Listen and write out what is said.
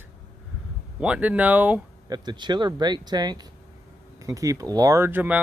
Wanting to know if the chiller bait tank can keep large amounts.